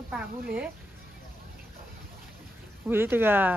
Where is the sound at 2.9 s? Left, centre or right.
Centre.